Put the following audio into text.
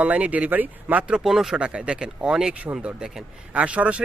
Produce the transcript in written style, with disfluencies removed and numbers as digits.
অনলাইনে ডেলিভারি মাত্র 1500 টাকায়। দেখেন অনেক সুন্দর, দেখেন। আর সরাসরি।